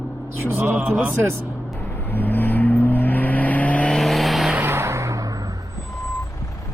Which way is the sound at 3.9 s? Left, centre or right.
Centre.